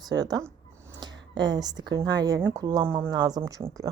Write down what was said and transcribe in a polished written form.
Sırada. Sticker'ın her yerini kullanmam lazım çünkü.